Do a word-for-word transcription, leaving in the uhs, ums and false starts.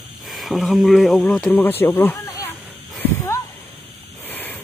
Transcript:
Alhamdulillah ya Allah, terima kasih ya Allah.